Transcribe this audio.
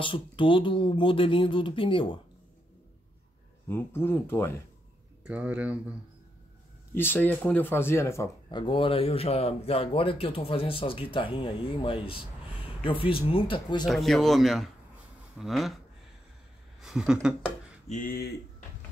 Todo o modelinho do pneu, ó. Um por um, olha. Caramba. Isso aí é quando eu fazia, né, Fábio? Agora é que eu tô fazendo essas guitarrinhas aí, mas eu fiz muita coisa na minha Tá aqui o homem, ó. Hã? E.